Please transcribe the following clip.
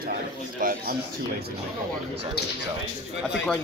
But I'm too lazy to make more videos on it, so I think right.